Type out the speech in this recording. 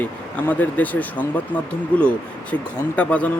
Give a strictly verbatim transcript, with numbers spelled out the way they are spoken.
আমাদের দেশের সংবাদ মাধ্যমগুলো সে ঘন্টা বাজানোর।